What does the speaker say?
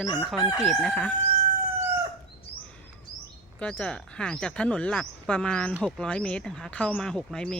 ถนนคอนกรีตนะคะ ก็จะห่างจากถนนหลักประมาณ 600 เมตรนะคะ เข้ามา 600 เม